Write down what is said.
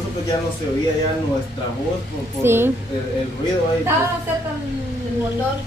Pues ya no se oía ya nuestra voz por el ruido ahí. Estaba cerca el motor.